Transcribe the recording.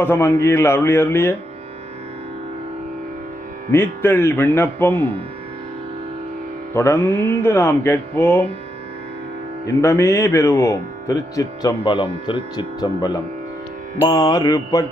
மங்கியில் அருளி அருளிய நீத்தல் விண்ணப்பம் தொடர்ந்து நாம் கேட்போம், இன்பமே பெறுவோம். திருச்சிற்றம்பலம் திருச்சிற்றம்பலம். மாறுபட்ட.